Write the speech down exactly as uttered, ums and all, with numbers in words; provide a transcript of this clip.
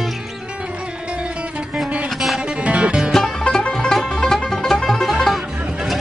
(no speech)